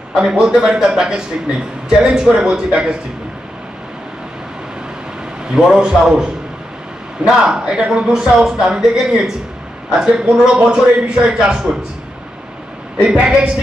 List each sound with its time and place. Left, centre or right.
0.1 s a man's voice: centre
5.5 s a man's voice: centre
13.0 s a man's voice: right